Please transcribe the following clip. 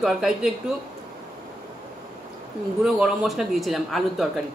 তরকারিতে একটু গুঁড়ো গরম মশলা দিয়েছিলাম আলুর তরকারি।